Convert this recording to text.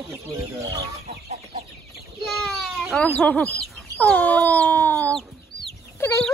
Yeah. Oh. Oh. Can I